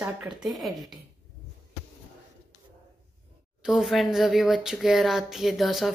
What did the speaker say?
Start करते हैं editing. तो फ्रेंड्स अभी बज चुके हैं रात के 10 और।